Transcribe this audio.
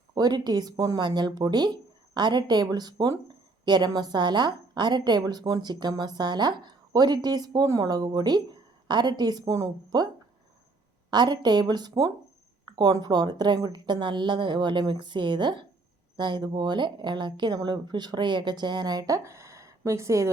1 teaspoon മഞ്ഞൾപ്പൊടി, അര table spoon garam masala, അര table spoon chicken masala, 1 teaspoon മുളക് പൊടി, അര ടീസ്പൂൺ ഉപ്പ്, അര table spoon cornflour. ഇത്രയും കൂടിയിട്ട് നല്ലതുപോലെ മിക്സ് ചെയ്ത് ഇതുപോലെ ഇളക്കി നമ്മൾ ഫിഷ് ഫ്രൈ ഒക്കെ ചെയ്യാനായിട്ട് മിക്സ് ചെയ്ത്.